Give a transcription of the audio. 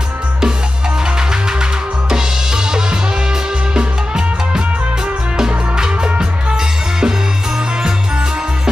(no speech)